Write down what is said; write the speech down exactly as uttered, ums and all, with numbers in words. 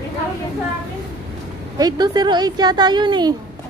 eight two zero eight yata yun eh.